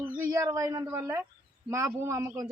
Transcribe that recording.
VR అయినందువల్లే మా భూమి అమ్మకం.